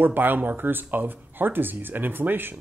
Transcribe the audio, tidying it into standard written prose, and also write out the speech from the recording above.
Biomarkers of heart disease and inflammation.